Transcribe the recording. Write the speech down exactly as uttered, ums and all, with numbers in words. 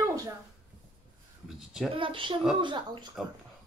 Przymruża. Widzicie? Ona przymruża oczko. Op.